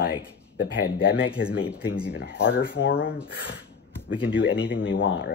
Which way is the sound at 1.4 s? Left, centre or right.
Left.